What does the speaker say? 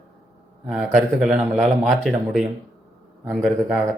கருத்துக்களை நம்மளால் மாற்றிட முடியும் அங்கிறதுக்காக.